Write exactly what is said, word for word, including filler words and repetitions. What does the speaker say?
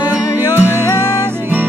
You're headed.